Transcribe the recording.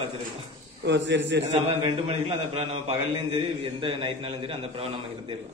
வச்சிருக்கோம். ஓ சரி சரி. நம்ம 2 மணிக்கெல்லாம் அந்த புறா நம்ம பகல்லையும் சரி எந்த நைட்னாலும் சரி அந்த புறாவை நம்ம இருத்திடலாம்.